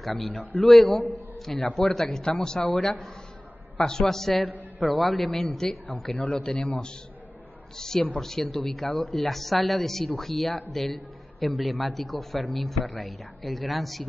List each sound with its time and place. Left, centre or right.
0.0 s speech: centre
0.4 s a man's voice: left
1.8 s speech: centre
2.6 s a man's voice: left
3.7 s a man's voice: centre
5.4 s speech: centre
6.1 s a man's voice: left
7.7 s a man's voice: centre